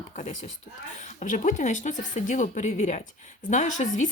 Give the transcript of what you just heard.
Десь ось тут. А вже потім почну це все діло перевіряти. Знаю, що звісно.